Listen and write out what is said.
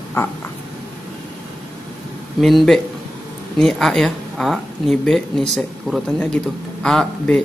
A min B. Ini A ya, A, ini B, ini C. Urutannya gitu. A, B,